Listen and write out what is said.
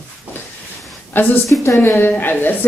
Also es gibt eine